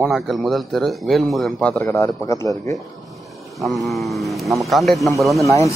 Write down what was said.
ஓனாக்கல் முதல் தெரு, வேல்முருகன் பாத்திர கடை பக்கத்தில் இருக்குது. நம்ம கான்டாக்ட் நம்பர் வந்து 9.